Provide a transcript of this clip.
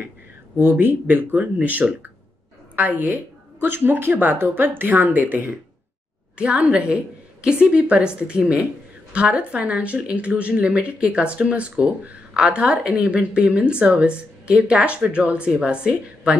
वो भी बिल्कुल निशुल्क। आइए कुछ मुख्य बातों पर ध्यान देते हैं। ध्यान रहे, किसी भी परिस्थिति में भारत financial inclusion limited के कस्टमर्स को आधार enabled payment service के कैश विड्रॉल सेवा से।